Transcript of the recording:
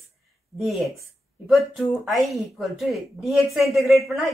Dx. இப்போ 2i equal to dx integrate பண்ணா.